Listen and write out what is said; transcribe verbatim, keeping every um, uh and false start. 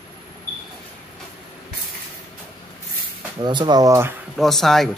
Và nó sẽ vào đo size của.